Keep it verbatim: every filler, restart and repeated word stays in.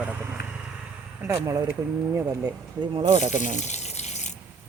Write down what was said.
കിടക്കുന്നു. കണ്ടോ മുളക്, ഒരു കുഞ്ഞു കല്ല്, ഇത് മുളക് കിടക്കുന്നുണ്ട്.